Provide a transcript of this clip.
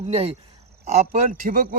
नाही. आपण ठिबक.